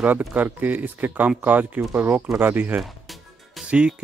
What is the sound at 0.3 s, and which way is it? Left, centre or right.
Speech, right.